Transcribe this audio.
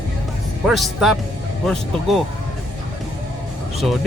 First stop, first to go. So